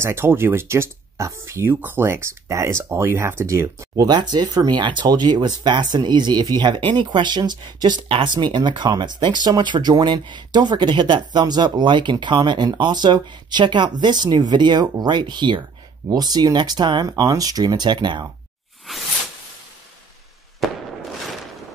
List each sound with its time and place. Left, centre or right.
0.0 s speech: right
4.0 s speech: right
16.1 s speech: right
17.2 s speech: right
20.6 s a sound: centre